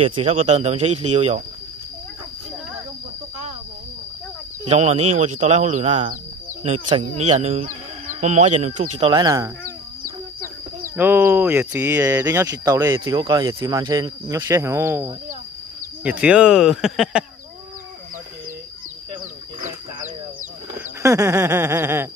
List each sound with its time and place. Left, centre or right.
0.0 s speech: right
4.6 s speech: right
11.0 s speech: centre
21.0 s speech: centre